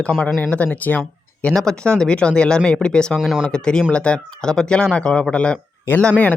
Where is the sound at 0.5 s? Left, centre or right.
Left.